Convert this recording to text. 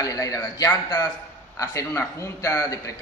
El aire a las llantas, hacer una junta de precaución.